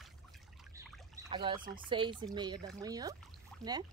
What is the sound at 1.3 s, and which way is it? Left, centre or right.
Speech, centre.